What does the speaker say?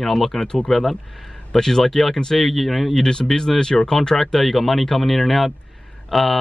I'm not going to talk about that. But she's like, yeah, I can see, you know, you do some business, you're a contractor, you got money coming in and out.